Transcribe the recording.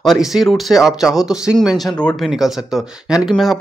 और इसी रूट से आप चाहो तो सिंह मेंशन रोड भी निकल सकते हो। यानी कि मैं आपको